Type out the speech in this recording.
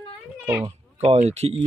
Koj thib ib.